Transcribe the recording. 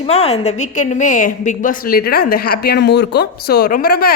இந்த வீக்கெண்டுமே big pass ரிலேட்டடாக அந்த ஹாப்பியான மூவ் இருக்கும். ஸோ ரொம்ப ரொம்ப.